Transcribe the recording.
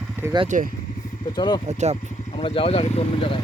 ঠিক আছে, তো চলো আচ্ছা আমরা যাওয়া যাক একটু অন্য জায়গায়।